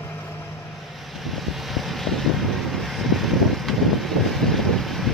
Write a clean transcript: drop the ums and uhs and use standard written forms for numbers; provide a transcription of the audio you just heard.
(no speech)